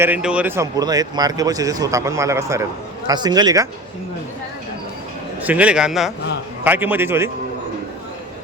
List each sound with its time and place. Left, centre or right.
0.0 s a man's voice: centre
5.4 s a man's voice: centre